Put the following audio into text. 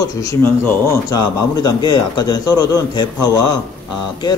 주시면서 자, 마무리 단계 아까 전에 썰어둔 대파와 깨.